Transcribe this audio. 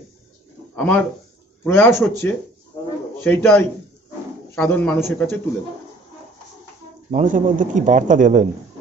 আমার প্রয়াস হচ্ছে সেইটাই সাধারণ মানুষের কাছে তুলে ধরা। মানুষের মধ্যে কি বার্তা দেবেন?